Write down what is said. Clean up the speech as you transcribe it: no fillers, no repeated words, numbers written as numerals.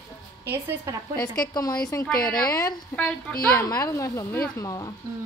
Eso es para puerta. Es que como dicen, querer y amar no es lo mismo, ¿va?